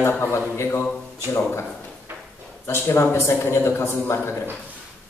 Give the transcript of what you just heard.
Jana Pawła II w Zielonkach. Zaśpiewam piosenkę Nie dokazuj Marka Greka.